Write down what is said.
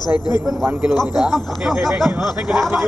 Side 1 kilometer. Okay. Oh, thank you, thank you.